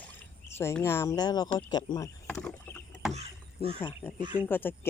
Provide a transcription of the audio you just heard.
สวยงามแล้วเราก็เก็บมา นี่ค่ะเดี๋ยวพี่พึ่งก็จะเก็บ